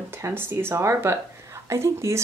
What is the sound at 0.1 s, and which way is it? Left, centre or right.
A woman's voice, right.